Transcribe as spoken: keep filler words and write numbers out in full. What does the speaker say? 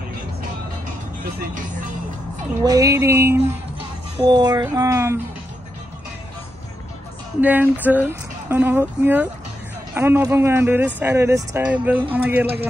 Waiting for um them to gonna hook me up. I don't know if I'm gonna do this side or this side, but I'm gonna get like a